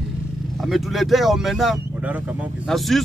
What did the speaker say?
Ametuletea omena na sisi.